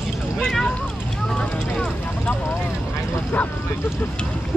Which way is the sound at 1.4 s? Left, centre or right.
Centre.